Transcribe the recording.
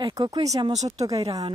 Ecco, qui siamo sotto Cairano.